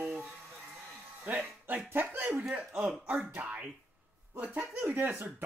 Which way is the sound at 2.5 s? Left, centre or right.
Right.